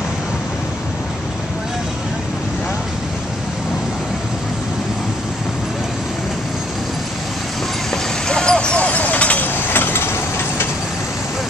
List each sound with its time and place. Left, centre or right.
7.9 s vehicle: centre; by 10.1 s left